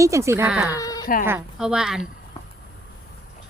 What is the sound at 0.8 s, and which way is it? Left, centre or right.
Baby cry, centre.